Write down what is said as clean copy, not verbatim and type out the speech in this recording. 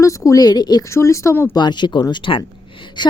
স্কুলের 41তম বার্ষিক অনুষ্ঠান।